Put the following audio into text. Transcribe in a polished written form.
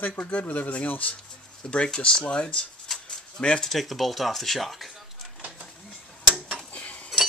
I think we're good with everything else. The brake just slides. May have to take the bolt off the shock.